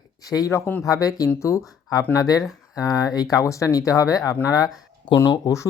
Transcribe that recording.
সেই রকমভাবে কিন্তু আপনাদের এই কাগজটা নিতে হবে। আপনারা কোনো ওষুধ।